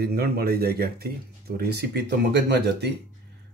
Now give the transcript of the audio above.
રીંગણ મળી જાય ક્યાંકથી. તો રેસીપી તો મગજમાં જ હતી.